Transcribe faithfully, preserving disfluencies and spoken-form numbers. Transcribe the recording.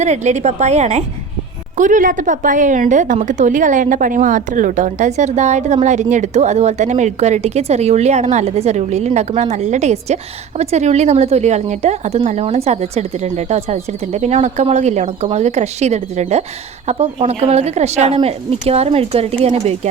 Red lady പപ്പായയാണേ. കുരുവില്ലാത്ത പപ്പായ ആയതുകൊണ്ട് നമുക്ക് തൊലി കളയേണ്ട പണി മാത്രമേ ഉള്ളൂ കേട്ടോ. എന്നിട്ട് അത് ചെറുതായിട്ട് നമ്മൾ അരിഞ്ഞെടുത്തു. അതുപോലെ തന്നെ മെഴുക്കുവരട്ടിക്ക് ചെറിയുള്ളിയാണ് നല്ലത്. ചെറിയുള്ളിയിൽ ഉണ്ടാക്കുമ്പോഴാണ് നല്ല ടേസ്റ്റ്. അപ്പോൾ ചെറിയുള്ളി നമ്മൾ തൊലി കളഞ്ഞിട്ട് അത് നല്ലോണം ചതച്ചെടുത്തിട്ടുണ്ട് കേട്ടോ. ചതച്ചെടുത്തിട്ടുണ്ട്. പിന്നെ ഉണക്കമുളകില്ലേ, ഉണക്കമുളക് ക്രഷ് ചെയ്തെടുത്തിട്ടുണ്ട്. അപ്പോൾ ഉണക്കമുളക് ക്രഷാണ് മിക്കവാറും മെഴുക്കുവരട്ടിക്ക് ഞാൻ ഉപയോഗിക്കാറ്.